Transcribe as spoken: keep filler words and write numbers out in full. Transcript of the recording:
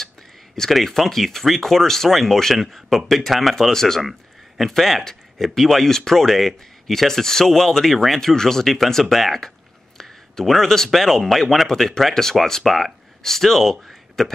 He's got a funky three-quarters throwing motion, but big-time athleticism. In fact, at B Y U's Pro Day, he tested so well that he ran through drills at defensive back. The winner of this battle might wind up with a practice squad spot. Still, if the